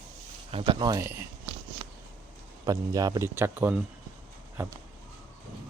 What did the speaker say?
หางตัดอ้อย ปัญญาประดิษฐ์จักรกล ครับ